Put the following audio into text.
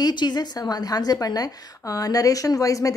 ये चीज़ें ध्यान से पढ़ना है। नरेशन वॉइस में।